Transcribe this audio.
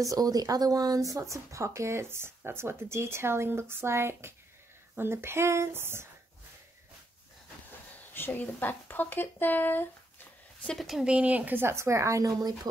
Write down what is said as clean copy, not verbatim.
All the other ones, lots of pockets. That's what the detailing looks like on the pants. Show you the back pocket there. Super convenient because that's where I normally put